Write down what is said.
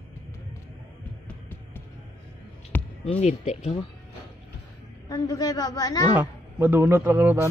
Linti ka ba? Tandugay baba na. Madunot ra karon.